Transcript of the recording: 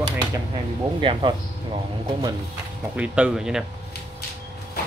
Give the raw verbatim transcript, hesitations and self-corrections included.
Có hai trăm hai mươi bốn gam thôi, ngọn của mình một ly tư rồi nha anh em.